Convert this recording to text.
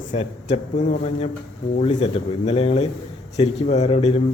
Setup എന്ന് പറഞ്ഞു കഴിഞ്ഞാൽ പൊളി സെറ്റപ്പ്. ഇന്നലെ ഞങ്ങൾ ശരിക്കും വേറെ എവിടെയെങ്കിലും.